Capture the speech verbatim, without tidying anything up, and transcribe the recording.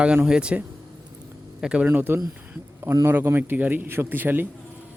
লাগানো হয়েছে, একেবারে নতুন, অন্যরকম একটি গাড়ি, শক্তিশালী।